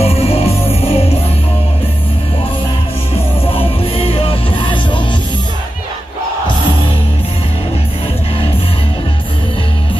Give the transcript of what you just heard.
Don't be a casualty.